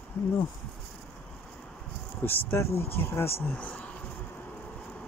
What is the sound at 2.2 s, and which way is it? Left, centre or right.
Speech, left.